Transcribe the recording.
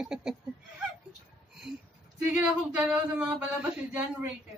Sige na kung tanaw sa mga palabas ni John Ray.